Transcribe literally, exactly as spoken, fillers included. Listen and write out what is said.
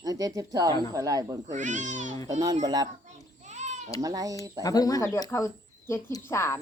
เจ็ดสิบสองข่อยไล่บนคืนนี่ข่อยนอนบ่หลับ ข่อยมาไล่ไป มาเพิ่งมา เขาเรียกเขาเจ็ดสิบสาม.